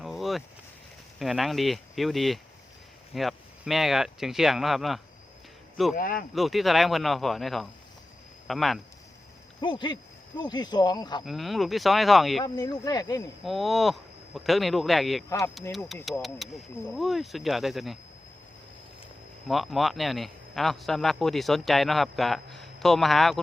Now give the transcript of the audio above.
โอ้ย เนื้อหนังดี ผิวดี นี่ครับ แม่ก็เชื่องๆ เนาะครับเนาะ ลูกที่เท่าไหร่ของเพิ่นเนาะพ่อในท้อง ประมาณ ลูกที่สองครับ ลูกที่สองในท้องอีก ครับ นี่ลูกแรกเด้นี่ โอ้ บักเถิกนี่ลูกแรกอีก ครับ นี่ลูกที่สอง นี่ลูกที่สอง โอ้ย สุดยอดเลยตัวนี้ เหมาะ เหมาะแนวนี้ เอา สำหรับผู้ที่สนใจเนาะครับ ก็โทรมาหาคุณ